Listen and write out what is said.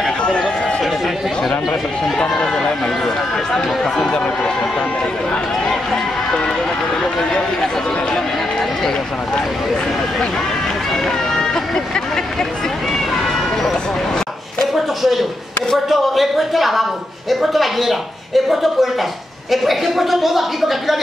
Serán representantes de la M2, los que hacen de representantes de la Estos ya se han acostumbrado. He puesto suelo, he puesto lavabo, he puesto bañera, he puesto puertas, es que he puesto todo aquí porque aquí no había.